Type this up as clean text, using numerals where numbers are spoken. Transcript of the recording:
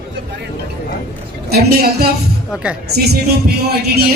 MD Altaf. Okay. CC2 PO ITDA.